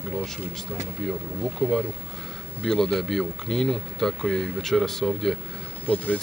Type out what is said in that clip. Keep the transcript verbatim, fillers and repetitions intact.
Milošević stalno bio u Vukovaru, bilo da je bio u Kninu, tako je i večeras ovdje potpredsjednik.